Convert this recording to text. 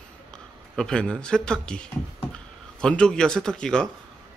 옆에는 세탁기, 건조기와 세탁기가.